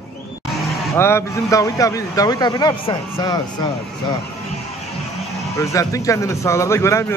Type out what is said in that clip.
Aa, bizim Davut abi, Davut abi ne yapsın? Sağ ol, sağ ol, sağ ol. Özlettin kendini, sağlarda göremiyorum.